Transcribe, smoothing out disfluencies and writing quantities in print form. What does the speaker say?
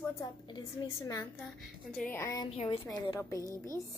What's up? It is me, Samantha, and today I am here with my little babies.